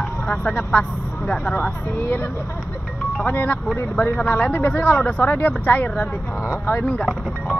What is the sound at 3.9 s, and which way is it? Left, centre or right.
A woman's voice, centre.